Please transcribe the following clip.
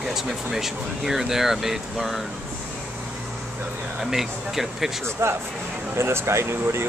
Get some information from here and there. I may learn. I may get a picture of stuff. And this guy knew what he